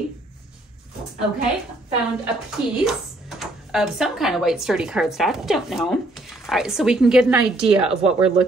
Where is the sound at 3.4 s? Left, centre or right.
Centre.